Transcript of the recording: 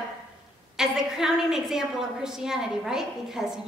As the crowning example of Christianity, right? Because